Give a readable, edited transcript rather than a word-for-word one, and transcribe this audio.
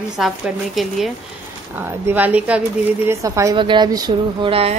साफ करने के लिए। दिवाली का भी धीरे धीरे सफाई वगैरह भी शुरू हो रहा है।